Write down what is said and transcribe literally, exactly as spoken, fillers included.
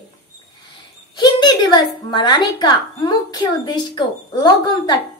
हिंदी दिवस मनाने का मुख्य उद्देश्य को लोगों तक।